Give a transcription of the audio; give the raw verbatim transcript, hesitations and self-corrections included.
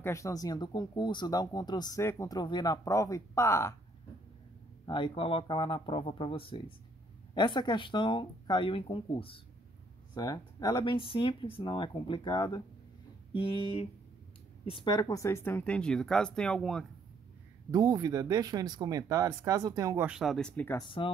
Questãozinha do concurso, dá um control C, control V na prova e pá! Aí coloca lá na prova para vocês. Essa questão caiu em concurso, certo? Ela é bem simples, não é complicada e espero que vocês tenham entendido. Caso tenha alguma dúvida, deixa aí nos comentários. Caso tenham gostado da explicação,